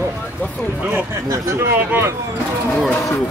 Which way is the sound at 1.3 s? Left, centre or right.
Right.